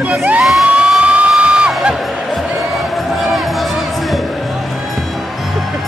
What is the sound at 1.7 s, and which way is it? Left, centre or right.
Music, centre.